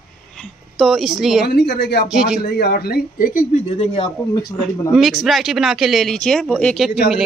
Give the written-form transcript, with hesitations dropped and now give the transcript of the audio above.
तो इसलिए नहीं कर रहे कि आप 5 लें या 8 लें, एक एक भी दे देंगे आपको, मिक्स वैरायटी बना के ले लीजिए, वो एक एक भी मिलेगा।